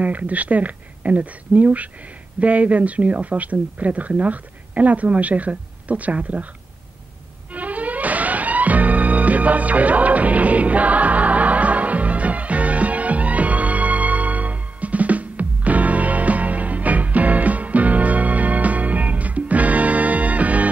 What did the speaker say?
Naar de Ster en het nieuws. Wij wensen u alvast een prettige nacht en laten we maar zeggen tot zaterdag. Dit was Veronica.